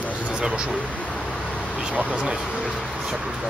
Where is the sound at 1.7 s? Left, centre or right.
Right.